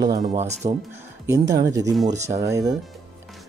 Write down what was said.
വാസ്തവം. എന്താണ് രതിമൂർച്ച? അതായത്